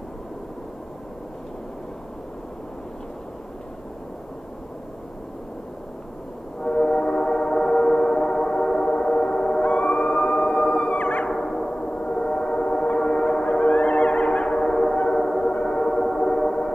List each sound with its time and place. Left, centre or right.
6.6 s train: centre
9.7 s howl: left
11.2 s gong: centre